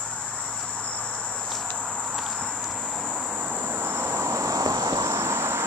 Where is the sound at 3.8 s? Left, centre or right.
Right.